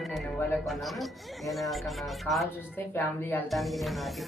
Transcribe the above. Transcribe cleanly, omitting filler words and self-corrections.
నేను ఇవ్వలే కొన్నాను. నేను ఎవరికన్నా కావాల్సి వస్తే ఫ్యామిలీ వెళ్ళటానికి నేను అతి.